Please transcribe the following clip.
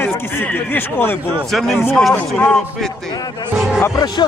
Дві школи було. Це не можна цього робити. А про що?